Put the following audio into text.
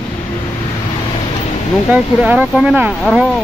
ᱱᱚᱝᱠᱟ ᱜᱮ ᱠᱩᱲᱤ ᱟᱨᱦᱚᱸ ᱠᱚ ᱢᱮᱱᱟ, ᱟᱨᱦᱚᱸ᱾